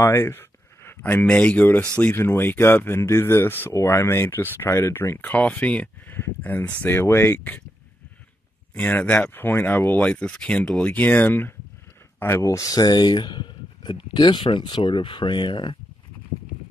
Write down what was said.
I may go to sleep and wake up and do this, or I may just try to drink coffee and stay awake. And at that point, I will light this candle again. I will say a different sort of prayer.